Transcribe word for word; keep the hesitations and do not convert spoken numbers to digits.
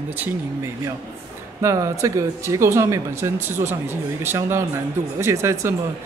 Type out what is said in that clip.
的轻盈美妙。那这个结构上面本身制作上已经有一个相当的难度了，而且在这么。